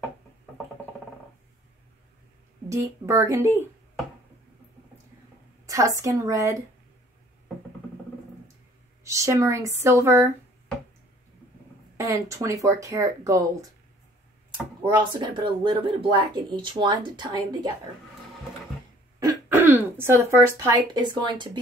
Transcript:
Deep burgundy, Tuscan red, shimmering silver, and 24 karat gold. We're also going to put a little bit of black in each one to tie them together. So the first pipe is going to be